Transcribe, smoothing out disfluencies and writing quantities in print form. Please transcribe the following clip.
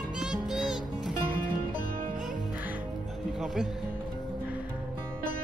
ये कहाँ पे?